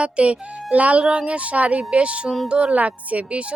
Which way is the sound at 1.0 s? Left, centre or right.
Centre.